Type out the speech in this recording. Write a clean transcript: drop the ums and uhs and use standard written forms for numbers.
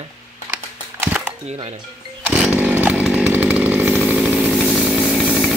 Như thế này này.